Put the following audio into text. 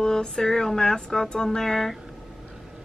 Little cereal mascots on there.